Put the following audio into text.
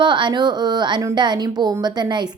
അപ്പോൾ അനുണ്ട് അനിയും പോകുമ്പോൾ തന്നെ.